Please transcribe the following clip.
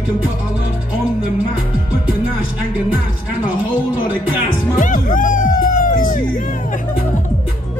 Can put our love on the map with panache and ganache and a whole lot of gas. My blue, it's you.